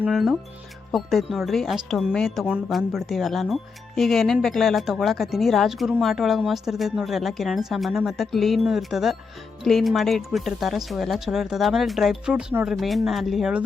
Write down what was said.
ತಿಂಗಳೂ ಹೋಗ್ತೈತೆ ನೋಡ್ರಿ. ಅಷ್ಟೊಮ್ಮೆ ತೊಗೊಂಡು ಬಂದ್ಬಿಡ್ತೀವಿ ಎಲ್ಲಾನು. ಈಗ ಏನೇನು ಬೇಕಲ್ಲ ಎಲ್ಲ ತೊಗೊಳಕತ್ತೀನಿ. ರಾಜ್ಗುರು ಮಾರ್ಟ್ ಒಳಗೆ ಮಸ್ತ್ ಇರ್ತೈತೆ ನೋಡ್ರಿ ಎಲ್ಲ ಕಿರಾಣಿ ಸಾಮಾನು, ಮತ್ತು ಕ್ಲೀನು ಇರ್ತದೆ, ಕ್ಲೀನ್ ಮಾಡಿ ಇಟ್ಬಿಟ್ಟಿರ್ತಾರೆ. ಸೊ ಎಲ್ಲ ಚಲೋ ಇರ್ತದೆ. ಆಮೇಲೆ ಡ್ರೈ ಫ್ರೂಟ್ಸ್ ನೋಡ್ರಿ ಮೇನ್ ಅಲ್ಲಿ ಹೇಳೋದು.